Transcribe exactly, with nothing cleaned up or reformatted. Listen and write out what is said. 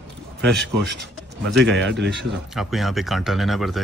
Fresh गोश्त, मज़े का यार, डिलीशियस है। आपको यहाँ पे कांटा लेना पड़ता है।